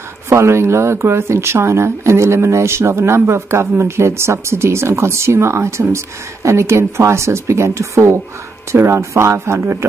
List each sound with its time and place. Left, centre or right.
0.3 s speech: right
8.7 s speech: right